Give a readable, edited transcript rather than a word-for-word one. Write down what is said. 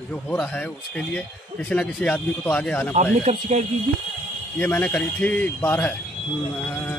जो हो रहा है उसके लिए किसी न किसी आदमी को तो आगे आना पड़ेगा। आपने कब शिकायत की थी? ये मैंने करी थी 12।